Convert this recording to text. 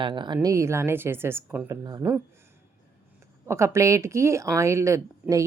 అన్నీ ఇలానే చేసేసుకుంటున్నాను. ఒక ప్లేట్కి ఆయిల్ నెయ్యి.